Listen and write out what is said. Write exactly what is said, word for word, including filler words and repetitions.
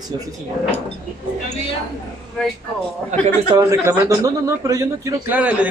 Deliciosísimo. Está bien rico. Acá me estaban reclamando, no, no, no, pero yo no quiero clara. Y le digo,